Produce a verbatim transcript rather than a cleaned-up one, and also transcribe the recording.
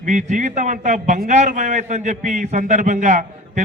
మీ జీవితం అంతా బంగారుమయమవుతుందని చెప్పి ఈ సందర్భంగా.